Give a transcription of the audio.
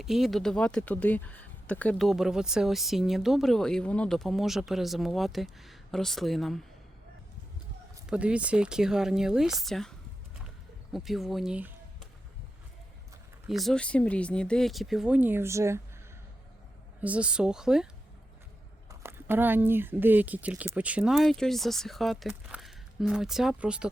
І додавати туди таке добриво, це осіннє добриво, і воно допоможе перезимувати рослинам. Подивіться, які гарні листя у півонії. І зовсім різні. Деякі півонії вже засохли ранні, деякі тільки починають ось засихати. Ну, оця просто.